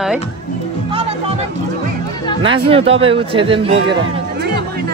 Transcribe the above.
है। नाच्नु तपाईँ ऊ छेदेन बोकेर।